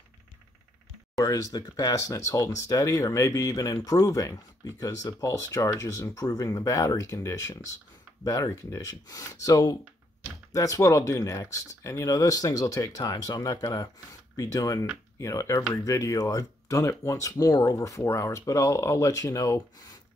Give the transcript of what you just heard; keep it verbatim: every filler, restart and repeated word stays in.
Or is the capacitance holding steady, or maybe even improving because the pulse charge is improving the battery conditions, battery condition. So that's what I'll do next. And you know, those things will take time, so I'm not gonna be doing, you know, every video. I've done it once more over four hours, but I'll, I'll let you know.